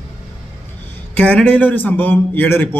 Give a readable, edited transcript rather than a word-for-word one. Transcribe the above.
കാനഡയിലെ ഒരു സംഭവം ഈയിടെ റിപ്പോർട്ട്.